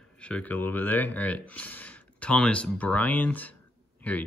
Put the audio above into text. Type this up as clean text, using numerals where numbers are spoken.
Shook a little bit there. All right. Thomas Bryant, Harry